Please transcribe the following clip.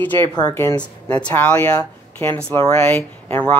Perkins, Natalya, Candice LeRae, and Ron.